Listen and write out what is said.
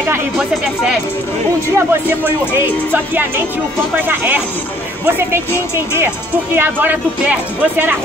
E você percebe. Um dia você foi o rei, só que a mente e o pampa já ergue. Você tem que entender, porque agora tu perde. Você era